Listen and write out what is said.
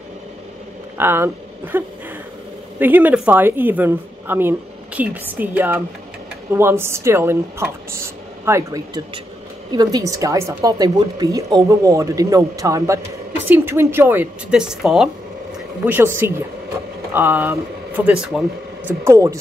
And the humidifier even, I mean, keeps the ones still in pots hydrated. Even these guys, I thought they would be overwatered in no time, but they seem to enjoy it this far. We shall see for this one. It's a gorgeous